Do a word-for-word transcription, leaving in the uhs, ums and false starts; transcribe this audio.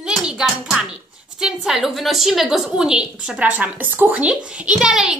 Innymi garnkami. W tym celu wynosimy go z Unii, przepraszam, z kuchni i dalej.